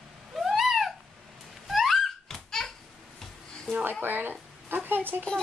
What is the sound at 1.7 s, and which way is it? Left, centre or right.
Thunk, centre.